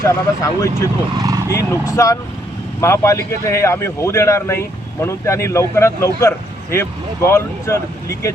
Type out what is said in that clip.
त्यांना सांगू इच्छितो की नुकसान महापालिकेचे हे आम्ही होऊ देणार नाही, म्हणून त्यांनी लवकरात लवकर हे बॉलचं लिकेज.